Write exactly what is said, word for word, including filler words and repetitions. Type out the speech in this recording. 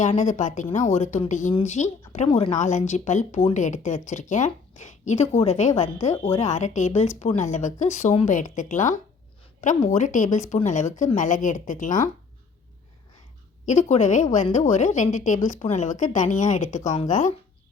ஆனது பார்த்திங்கன்னா ஒரு துண்டு இஞ்சி, அப்புறம் ஒரு நாலஞ்சு பல் பூண்டு எடுத்து வச்சுருக்கேன். இது கூடவே வந்து ஒரு அரை டேபிள் ஸ்பூன் அளவுக்கு சோம்பு எடுத்துக்கலாம். அப்புறம் ஒரு டேபிள் ஸ்பூன் அளவுக்கு மிளகு எடுத்துக்கலாம். இது கூடவே வந்து ஒரு ரெண்டு டேபிள் ஸ்பூன் அளவுக்கு தனியாக எடுத்துக்கோங்க.